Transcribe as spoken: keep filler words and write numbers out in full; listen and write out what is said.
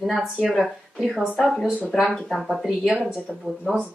двенадцать евро три холста, плюс вот рамки там по три евро где-то будут, но за